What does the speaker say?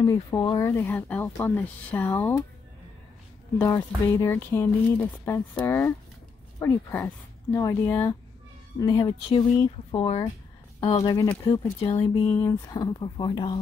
Before, they have Elf on the Shelf, Darth Vader candy dispenser. Where do you press? No idea. And they have a Chewy for $4. Oh, they're gonna poop with jelly beans for $4.